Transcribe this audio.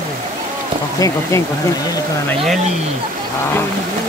¿Con quién? ¿Con quién? ¿Con quién? Con la Nayeli. Ah.